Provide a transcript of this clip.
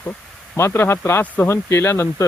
मात्र हा त्रास सहन केल्यानंतर.